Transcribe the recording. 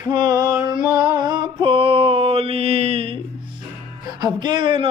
Karma police. I've given.